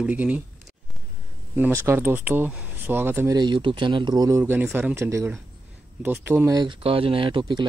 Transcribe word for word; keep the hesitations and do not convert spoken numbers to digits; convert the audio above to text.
की नहीं। नमस्कार दोस्तों, स्वागत है मेरे YouTube channel role organic farm Chandigarh. दोस्तों मैं एक आज नया टॉपिक।